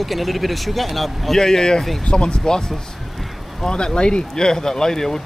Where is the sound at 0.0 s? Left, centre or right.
Centre.